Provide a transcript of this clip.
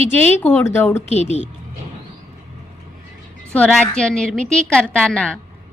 विजयी घोडदौड केली. स्वराज्य निर्मिती करताना.